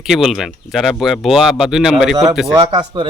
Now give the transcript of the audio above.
কি বলবেন যারা ভুয়া বা দুই নাম্বারই করতেছে? ভুয়া কাজ করে।